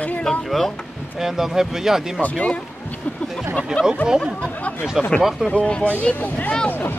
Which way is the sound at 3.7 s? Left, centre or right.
Centre.